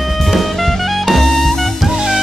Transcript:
(no speech)